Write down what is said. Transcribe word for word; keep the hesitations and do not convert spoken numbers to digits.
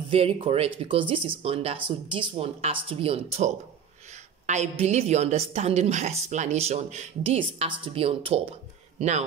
Very correct, because this is under, so this one has to be on top. I believe you're understanding my explanation. This has to be on top. Now,